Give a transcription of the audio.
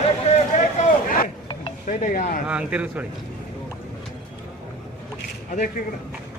ಹಾಂ, ಹಂಗೆ ತಿರುಗಿಸ್ಕೊಳ್ಳಿ. ಅಧ್ಯಕ್ಷ.